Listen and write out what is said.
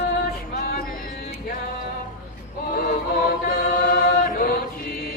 Maryja, o.